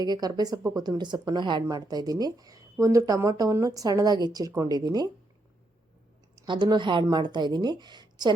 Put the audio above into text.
ಕರ್ಬೇವು ಸೊಪ್ಪು, ಕೊತ್ತಂಬರಿ ಸೊಪ್ಪನ್ನು ಆ್ಯಡ್ ಮಾಡ್ತಾಯಿದ್ದೀನಿ. ಒಂದು ಟೊಮೊಟೊವನ್ನು ಸಣ್ಣದಾಗಿ ಹೆಚ್ಚಿಟ್ಕೊಂಡಿದ್ದೀನಿ, ಅದನ್ನು ಆ್ಯಡ್ ಮಾಡ್ತಾಯಿದ್ದೀನಿ.